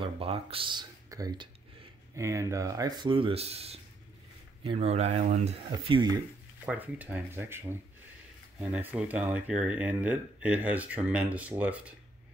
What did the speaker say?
Boxkite. And I flew this in Rhode Island a few years, quite a few times actually. And I flew it down Lake Erie, and it has tremendous lift.